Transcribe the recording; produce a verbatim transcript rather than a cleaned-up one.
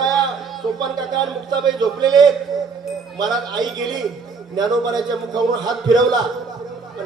सोपान काका आणि मुक्ताबाई झोपलेले आहेत. महाराज, आई गेली, ज्ञानोबाराच्या मुखावरून हात फिरवला.